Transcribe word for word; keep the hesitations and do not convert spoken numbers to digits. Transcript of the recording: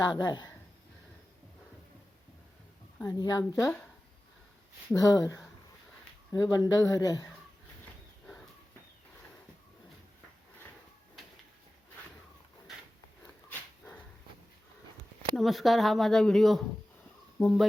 जागा आहे. आणि हे आमचं घर, हे बंद घर आहे. नमस्कार, हा माझा व्हिडिओ मुंबई.